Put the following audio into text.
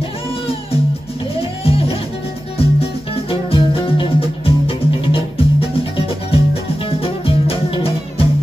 (no speech)